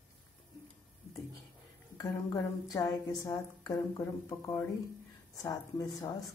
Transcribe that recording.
देखिए गरम गरम चाय के साथ गरम गरम पकौड़ी, साथ में सॉस।